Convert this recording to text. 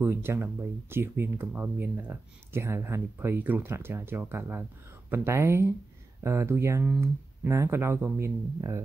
ធ្វើអញ្ចឹងដើម្បីជៀសវាងកុំឲ្យមានគេហៅហានិភ័យគ្រោះថ្នាក់ចរាចរណ៍កើតឡើងប៉ុន្តែទូយ៉ាងណាក៏ដោយក៏មាន។